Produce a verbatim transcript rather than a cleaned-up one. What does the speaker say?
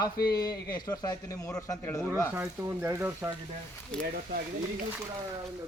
Coffee ಈಗ ಎಷ್ಟು ವರ್ಷ ಆಯ್ತು ನೀವು ಮೂರು ವರ್ಷ ಅಂತ ಹೇಳಿದ್ರಲ್ವಾ? ಮೂರು ವರ್ಷ ಆಯ್ತು, ಒಂದ್ ಎರಡು ವರ್ಷ ಆಗಿದೆ. ಎರಡು ವರ್ಷ ಆಗಿದೆ. ಈಗಲೂ ಕೂಡ ಒಂದು.